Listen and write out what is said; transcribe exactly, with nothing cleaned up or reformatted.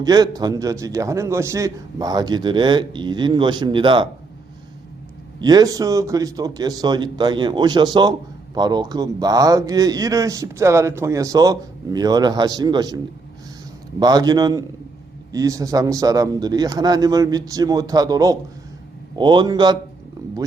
던져지게 하는 것이 마귀들의 일인 것입니다. 예수 그리스도께서 이 땅에 오셔서 바로 그 마귀의 일을 십자가를 통해서 멸하신 것입니다. 마귀는 이 세상 사람들이 하나님을 믿지 못하도록 온갖.